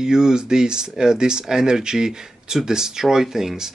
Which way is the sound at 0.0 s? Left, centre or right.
Centre.